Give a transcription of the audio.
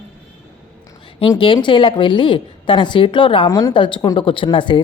ఇంకేం చేయలేక వెళ్ళి తన సీట్లో రాముని తలుచుకుంటూ కూర్చున్న.